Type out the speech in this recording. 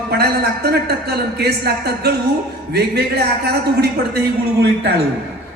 पडायला लागतं ना टक्कल आणि केस लागतात गळू, वेगवेगळ्या आकारात उघडी पडते ही गुळगुळीत टाळू.